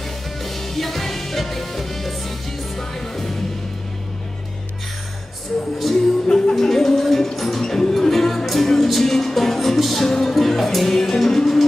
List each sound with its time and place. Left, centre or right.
0.4 s music: centre
5.8 s music: centre
6.2 s music: centre
6.5 s music: centre